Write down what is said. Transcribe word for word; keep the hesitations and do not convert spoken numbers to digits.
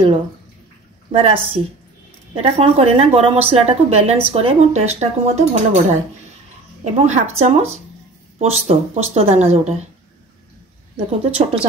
ତିଳ ବା ରାଶି। ଏଇଟା କ'ଣ କରେ ନା ଗରମ ମସଲାଟାକୁ ବାଲାନ୍ସ କରେ ଏବଂ ଟେଷ୍ଟଟାକୁ ମଧ୍ୟ ଭଲ ବଢ଼ାଏ। ଏବଂ ହାଫ୍ ଚାମଚ ପୋସ୍ତ, ପୋସ୍ତ ଦାନା ଯେଉଁଟା ଦେଖନ୍ତୁ ଛୋଟ।